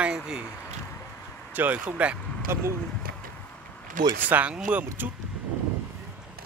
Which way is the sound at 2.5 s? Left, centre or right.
Right.